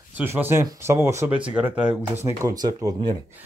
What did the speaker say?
Což vlastně samo o sobě cigareta je úžasný koncept odměny.